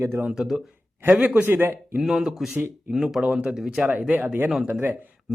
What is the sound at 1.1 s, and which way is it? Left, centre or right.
Speech, right.